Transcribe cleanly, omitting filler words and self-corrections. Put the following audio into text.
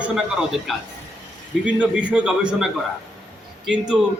গবেষণা করা ওদের কাজ, বিভিন্ন বিষয় গবেষণা করা। কিন্তু।